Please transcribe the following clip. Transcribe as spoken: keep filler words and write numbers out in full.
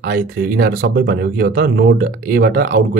I three यिनीहरू सबै भनेको के हो त नोड एबाट आउट।